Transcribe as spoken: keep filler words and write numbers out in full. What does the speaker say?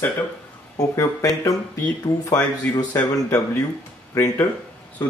Setup of your Pantum P two five zero seven W printer. So